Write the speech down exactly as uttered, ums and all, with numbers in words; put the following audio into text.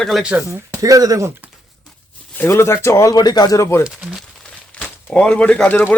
Collection, ঠিক আছে? দেখুন, এগুলো থাকছে অল বডি কাজের ওপরে, অল বডি কাজের ওপরে।